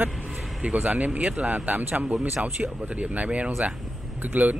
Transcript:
Thì có giá niêm yết là 846 triệu và thời điểm này bên em đang giảm cực lớn.